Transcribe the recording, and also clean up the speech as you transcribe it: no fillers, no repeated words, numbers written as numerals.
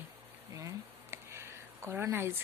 Corona is.